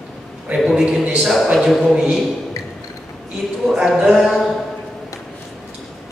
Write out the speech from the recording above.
Republik Indonesia Pak Jokowi itu ada.